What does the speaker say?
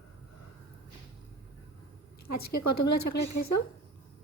আজকে কতগুলো চকলেট খাইছো?